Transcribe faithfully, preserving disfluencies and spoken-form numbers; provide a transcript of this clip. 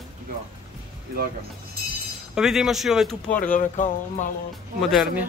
Da. I lagano. A vidi, imaš i ove tu pored, ove kao malo modernije.